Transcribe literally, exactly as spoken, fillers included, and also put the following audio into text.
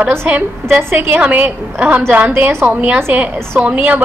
हैं। जैसे कि हमें हम जानते हैं सोमनिया से सोमनिया।